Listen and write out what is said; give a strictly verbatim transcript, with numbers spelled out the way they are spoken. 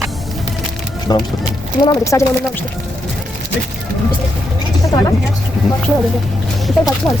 Şundan almıştık. Bundan almadık. Sadece normalini almıştık. Bir tane var bak. Şunu alacağız. Bir tane farklı var.